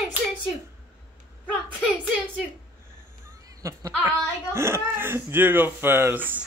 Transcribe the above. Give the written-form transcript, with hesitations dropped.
Paper, scissors, shoot. Rock, paper, scissors, shoot. I go first. You go first.